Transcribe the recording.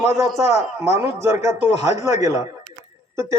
समाजाचा माणूस जर का तो हजला गेला तर.